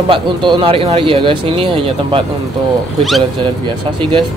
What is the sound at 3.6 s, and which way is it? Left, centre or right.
Speech, centre.